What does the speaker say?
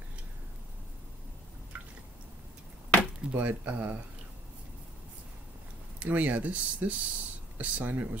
But anyway, yeah, this assignment was